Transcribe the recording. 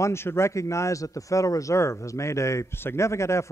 One should recognize that the Federal Reserve has made a significant effort.